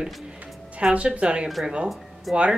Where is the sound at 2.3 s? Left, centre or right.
Centre.